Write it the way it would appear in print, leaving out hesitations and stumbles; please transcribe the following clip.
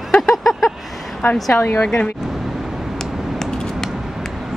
I'm telling you, we're going to be.